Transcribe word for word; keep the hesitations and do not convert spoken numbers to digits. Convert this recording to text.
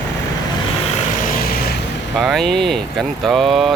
ไปกันต่อ.